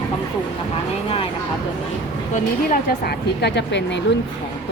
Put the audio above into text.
ซัมซุงนะคะง่ายๆนะคะ ตัวนี้ที่เราจะสาธิตก็จะเป็นในรุ่นของ